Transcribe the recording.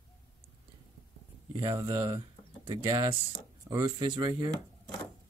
You have the gas orifice right here.